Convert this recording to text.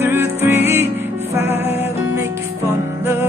Through 3, 5, make you fall in love.